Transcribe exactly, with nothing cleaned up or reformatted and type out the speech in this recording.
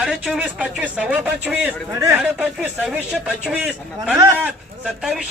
साडे चोवीस, पंचवीस, सव्वा पंचवीस, साडे पंचवीस, सव्वीसशे पंचवीस, पन्नास, सत्तावीसशे.